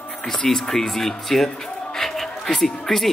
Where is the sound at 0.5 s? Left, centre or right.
Centre.